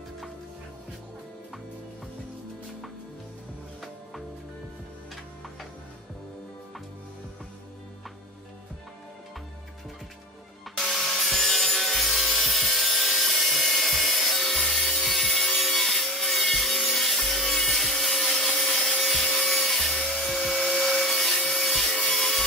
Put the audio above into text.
(no speech)